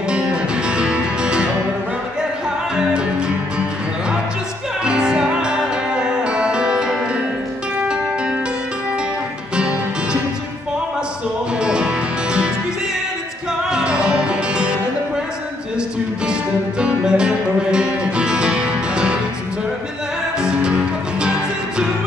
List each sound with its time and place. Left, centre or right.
0.1 s music: centre
4.8 s music: centre
11.6 s music: centre
13.7 s music: centre
16.8 s music: centre
20.3 s music: centre